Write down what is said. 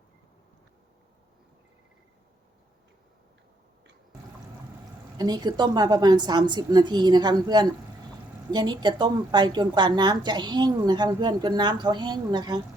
อันนี้คือต้มมาประมาณ 30 นาทีนะคะเพื่อนๆยานิดจะต้มไปจนกว่าน้ำจะแห้งนะคะเพื่อนๆจนน้ำเขาแห้งนะคะ